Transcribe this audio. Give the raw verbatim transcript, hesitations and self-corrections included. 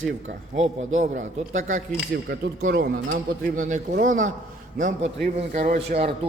Кінцівка. Опа, добре. Тут така кінцівка, тут корона. Нам потрібна не корона, нам потрібен, коротше, Артур.